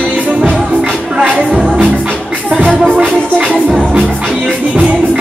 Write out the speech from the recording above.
Fexeel ba bul des ca gannaaw, yow jigéen.